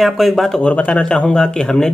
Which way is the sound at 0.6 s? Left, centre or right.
Left.